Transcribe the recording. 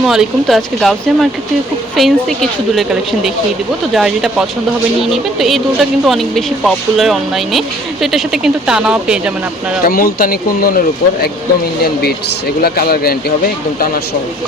আলাইকুম। তো আজকে গাউসিয়া মার্কেট থেকে খুব ফেন্সি কিছু দুলের কালেকশন দেখিয়ে দিব। তো যার যেটা পছন্দ হবে নিয়ে নেবেন। তো এই দুলটা কিন্তু অনেক বেশি পপুলার অনলাইনে। তো এটার সাথে কিন্তু টানাও পেয়ে যাবেন আপনারা। এটা মুলতানি কুন্দনের উপর, একদম ইন্ডিয়ান বিটস, এগুলা কালার গ্যারান্টি হবে, একদম টানা সহ।